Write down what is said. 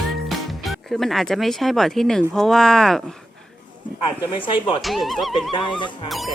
คือมันอาจจะไม่ใช่บ่อที่หนึ่งเพราะว่า อาจจะไม่ใช่บ่อที่หนึ่งก็เป็นได้นะคะแต่